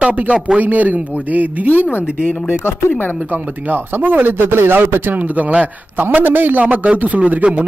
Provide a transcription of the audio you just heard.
டாப்பிக்காக போயினே இருக்கும்போது திடீர்னு வந்துட்டு நம்முடைய கஸ்தூரி மேடம் இருக்காங்க பார்த்தீங்களா, சமூக வலைத்தளத்தில் ஏதாவது பிரச்சனை இருந்துக்காங்களே, சம்பந்தமே இல்லாமல் கருத்து சொல்வதற்கு.